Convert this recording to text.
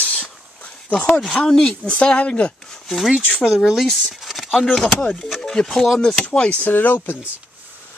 The hood, how neat. Instead of having to reach for the release under the hood, you pull on this twice and it opens.